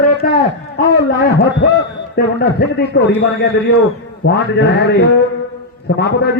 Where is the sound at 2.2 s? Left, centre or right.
Left.